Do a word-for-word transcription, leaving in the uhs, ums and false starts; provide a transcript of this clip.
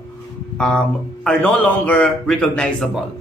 um, are no longer recognizable.